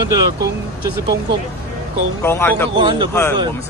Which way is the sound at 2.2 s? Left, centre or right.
Centre.